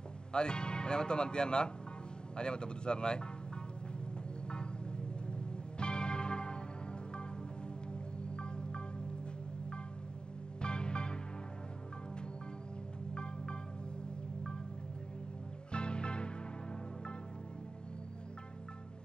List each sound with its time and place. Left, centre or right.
0.3 s speech: left
4.5 s music: left
7.9 s music: left
10.6 s music: left
13.1 s music: left
15.7 s music: left